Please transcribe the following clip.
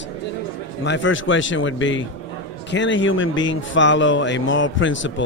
My first question would be, can a human being follow a moral principle?